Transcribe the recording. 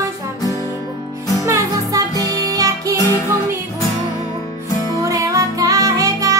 Anjo amigo, mas não sabia que comigo, por ela carregar.